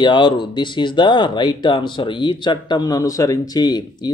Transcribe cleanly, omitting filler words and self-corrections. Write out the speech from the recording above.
6. This is the right answer. ఈ చట్టం అనుసరించి, ఈ